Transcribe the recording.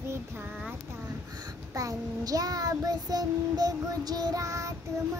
Vidhata. Punjab Sindh Gujarat.